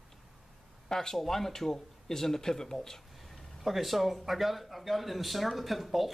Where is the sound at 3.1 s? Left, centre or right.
Centre.